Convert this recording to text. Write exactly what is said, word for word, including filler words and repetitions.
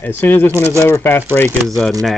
As soon as this one is over, Fast Break is uh, next.